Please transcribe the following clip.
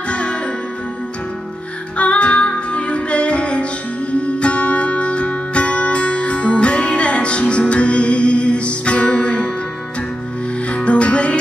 Her on your bed sheets, the way that she's whispering, the way.